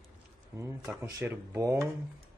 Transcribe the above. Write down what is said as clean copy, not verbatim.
Tá com cheiro bom.